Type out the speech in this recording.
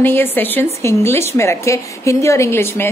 ये sessions English में रखे, हिंदी और इंग्लिश में।